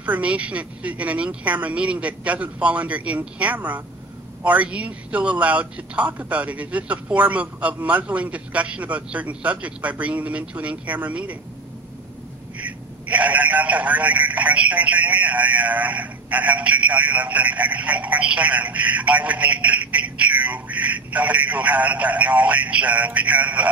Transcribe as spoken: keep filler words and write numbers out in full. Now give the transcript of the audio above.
Information in an in-camera meeting that doesn't fall under in-camera, are you still allowed to talk about it? Is this a form of, of muzzling discussion about certain subjects by bringing them into an in-camera meeting? Yeah, and that's a really good question, Jamie. I, uh, I have to tell you that's an excellent question, and I would need to speak to somebody who has that knowledge uh, because.